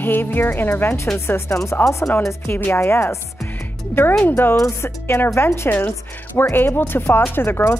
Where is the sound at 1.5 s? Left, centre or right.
Left.